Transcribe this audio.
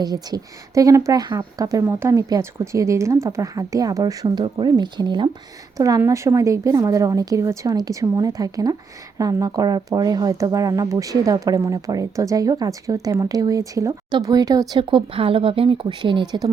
গেছি। তো এখানে প্রায় হাফ কাপের মতো আমি পেঁয়াজ কুচিয়ে দিয়ে দিলাম। তারপর হাত দিয়ে আবারও সুন্দর করে মেখে নিলাম। তো রান্নার সময় দেখবেন আমাদের অনেকেরই হচ্ছে অনেক কিছু মনে থাকে না, রান্না করার পরে হয়তো বা রান্না বসিয়ে দেওয়ার পরে মনে পড়ে। তো যাই হোক, আজকেও তেমনটাই হয়েছিল। তো ভুঁড়িটা হচ্ছে খুব ভালোভাবে আমি কষিয়ে নিয়েছি। তো।